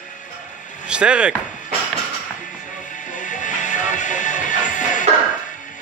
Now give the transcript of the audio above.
Sterk.